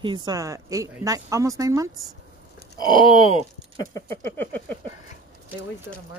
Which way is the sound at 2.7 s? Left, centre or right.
Centre.